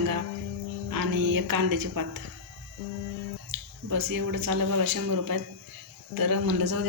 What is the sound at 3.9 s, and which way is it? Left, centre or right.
Speech, right.